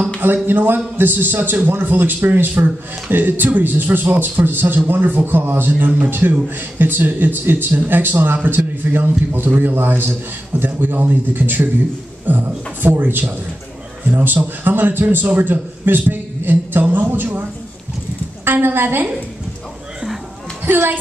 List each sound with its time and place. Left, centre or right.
0.2 s a man's voice: right
18.4 s a woman's voice: right
20.6 s a man's voice: right